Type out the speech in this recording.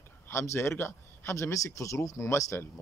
حمزة يرجع. حمزة مسك في ظروف مماثلة.